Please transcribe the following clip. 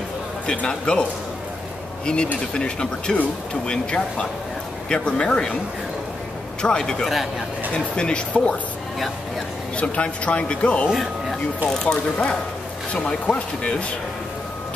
Did not go. He needed to finish number 2 to win jackpot. Gebremariam tried to go and finished fourth. Sometimes trying to go, you fall farther back. So my question is,